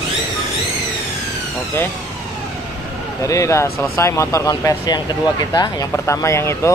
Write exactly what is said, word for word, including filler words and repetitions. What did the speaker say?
Oke. Jadi udah selesai motor konversi yang kedua kita. Yang pertama yang itu.